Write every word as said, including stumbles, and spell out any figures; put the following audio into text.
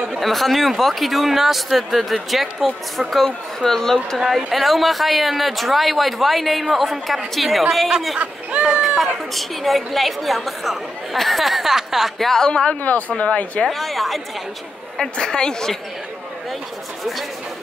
En we gaan nu een bakje doen naast de, de, de jackpot verkoop uh, loterij. En oma, ga je een uh, dry white wine nemen of een cappuccino? Nee, nee, nee. Een cappuccino, ik blijf niet aan de gang. Ja, oma houdt nog wel eens van een wijntje, hè? Ja, ja, een treintje. Een treintje. Wijntje, een treintje.